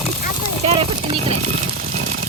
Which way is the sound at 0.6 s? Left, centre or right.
Centre.